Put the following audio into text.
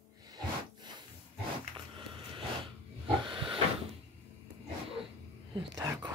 Так.